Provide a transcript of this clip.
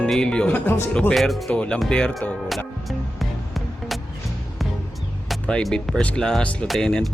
Cornelio, Roberto, Lamberto, Private First Class, Lieutenant.